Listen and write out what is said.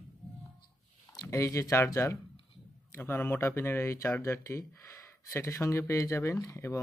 এই যে চার্জার, আপনারা মোটা পিনের এই চার্জারটি সেটের সঙ্গে পেয়ে যাবেন। এবং